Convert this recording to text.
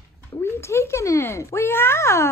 Where you taking it? What do you have?